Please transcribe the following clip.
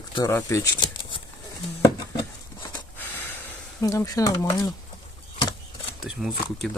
Конвектора печки. Ну, там ще нормально. Хтось музику кидає.